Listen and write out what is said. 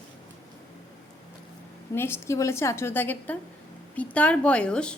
Next কি বলেছে 18 দাগেরটা, পিতার বয়স।